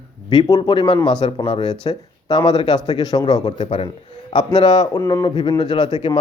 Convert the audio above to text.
বিপুল পরিমাণ মাছের পোনা রয়েছে, তা আমাদের কাছ থেকে সংগ্রহ করতে পারেন। আপনারা অন্যান্য বিভিন্ন জেলা থেকে।